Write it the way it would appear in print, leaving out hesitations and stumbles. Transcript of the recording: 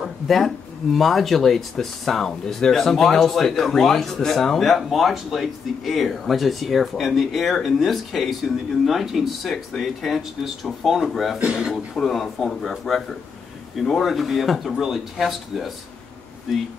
That modulates the sound. Is there something else that creates the sound? That modulates the air. Modulates the airflow. And the air, in this case, in 1906, they attached this to a phonograph and they would put it on a phonograph record. In order to be able to really test this, the